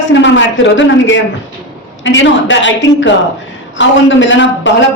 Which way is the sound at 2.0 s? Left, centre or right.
Left.